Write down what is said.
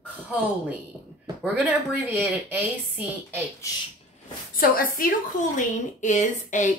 We're going to abbreviate it ACH. So acetylcholine is a